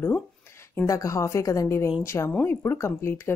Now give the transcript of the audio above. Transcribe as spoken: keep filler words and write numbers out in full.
ఇందాక హాఫే కదండి వేయించాము, ఇప్పుడు కంప్లీట్గా.